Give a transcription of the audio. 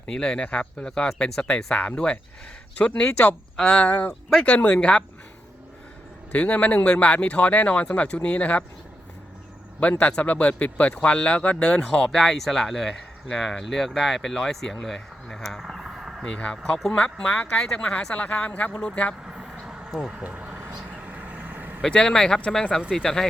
นี้เลยนะครับ แล้วก็เป็น stage 3ด้วย ชุดนี้จบ ไม่เกินหมื่นครับ ถือเงินมา10,000 บาทมีทอนแน่นอนสำหรับชุดนี้นะครับ เบิ้ลตัดสับระเบิดปิดเปิดควันแล้วก็เดินหอบได้อิสระเลยนะเลือกได้เป็นร้อยเสียงเลยนะครับ นี่ครับ ขอบคุณมับมาไกลจากมหาสารคามครับคุณรุตครับ โอ้โห ไปเจอกันใหม่ครับชะแมง34จัดให้